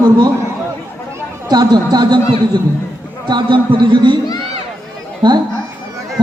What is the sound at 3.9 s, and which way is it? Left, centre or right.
Speech, right.